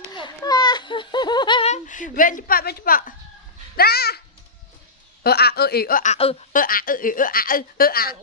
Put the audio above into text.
Ben cepat, ben cepat. Dah. E A E E A E E A E E A E E A.